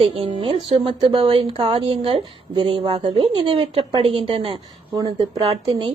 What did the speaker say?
என் மேல் சுமத்துபவரின் காரியங்கள் விரைவாகவே நிறைவேற்றப்படுகின்றன. உனது பிரார்த்தனை.